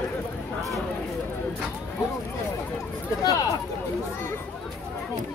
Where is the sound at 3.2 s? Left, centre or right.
Left.